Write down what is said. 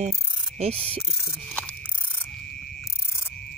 Ish.